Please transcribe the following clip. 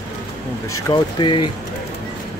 Un biscotti.